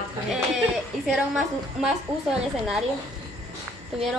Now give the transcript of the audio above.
Hicieron más uso del escenario. Tuvieron.